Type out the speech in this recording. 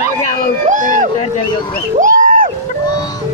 हो गया, टायर जल गया पूरा।